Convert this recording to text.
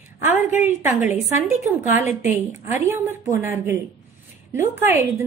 அவர்கள் தங்களை சந்திக்கும் காலத்தை அறியாமற் போனார்கள். லூக்கா எழுதின